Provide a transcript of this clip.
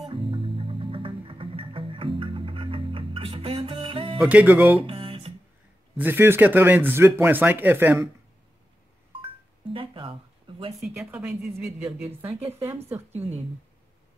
OK Google, diffuse 98.5 FM. D'accord. Voici 98,5 FM sur TuneIn.